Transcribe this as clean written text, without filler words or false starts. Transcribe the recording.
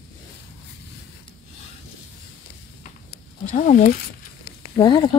Còn sót không vậy? Gỡ hết rồi.